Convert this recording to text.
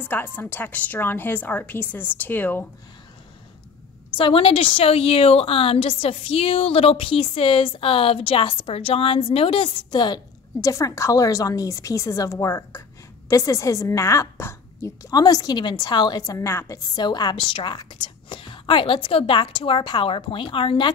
Got some texture on his art pieces too. So I wanted to show you just a few little pieces of Jasper Johns. Notice the different colors on these pieces of work. This is his map. You almost can't even tell it's a map. It's so abstract. All right, let's go back to our PowerPoint. Our next